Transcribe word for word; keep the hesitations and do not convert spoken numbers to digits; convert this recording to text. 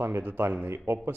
Там є детальний опис.